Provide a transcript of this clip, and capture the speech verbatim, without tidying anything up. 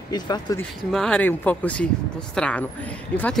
Il fatto di filmare è un po' così, un po' strano. Infatti.